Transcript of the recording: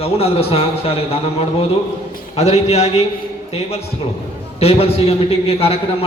Gown ಆದರೂ ಸಹ ಶಾಲೆಗೆ ದಾನ ಮಾಡ್ಬೋದು. ಅದೇ ರೀತಿಯಾಗಿ ಟೇಬಲ್ಸ್ ಈಗ ಮೀಟಿಂಗ್ಗೆ ಕಾರ್ಯಕ್ರಮ.